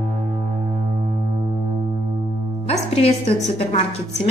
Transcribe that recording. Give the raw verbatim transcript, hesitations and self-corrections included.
Вас приветствует супермаркет.